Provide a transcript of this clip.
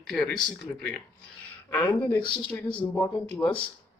Cary's equilibrium. And the next stage is important to us.